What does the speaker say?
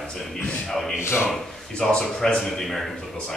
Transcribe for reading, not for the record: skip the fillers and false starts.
And he's Allegheny's own. He's also president of the American Political Science.